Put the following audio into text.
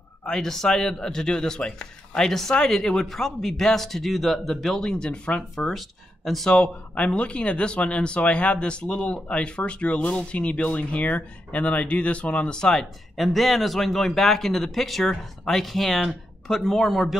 I decided to do it this way. I decided it would probably be best to do the buildings in front first. And so I'm looking at this one, and so I had this little, I first drew a little teeny building here, and then I do this one on the side. And then as I'm going back into the picture, I can put more and more buildings.